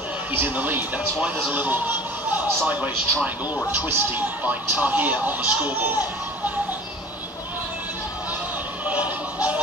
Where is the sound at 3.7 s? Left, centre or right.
Right.